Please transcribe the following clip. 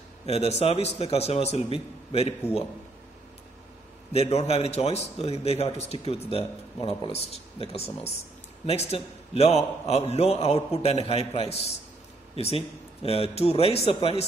The service to the customers will be very poor. They don't have any choice, so they have to stick with the monopolist, the customers. Next, low output and high price. You see, to raise the price,